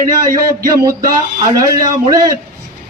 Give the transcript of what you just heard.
योग्य मुद्दा आढळल्यामुळेच.